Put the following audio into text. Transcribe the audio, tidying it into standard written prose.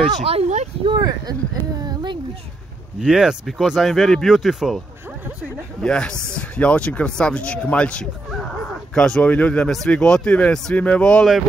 I like your language. Yes, because I'm very beautiful. Yes, ja очень красавчик мальчик. Kažu ovi ljudi da me svi gotive, svi me vole.